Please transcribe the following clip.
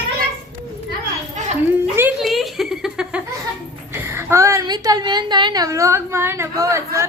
મિતલી, અમાર મિત્તલ બેન તો એને વ્લોગમાં એને બહુ જ.